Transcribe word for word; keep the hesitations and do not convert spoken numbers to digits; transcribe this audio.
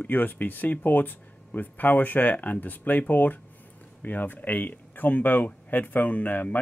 U S B C ports with PowerShare and DisplayPort. We have a combo headphone uh,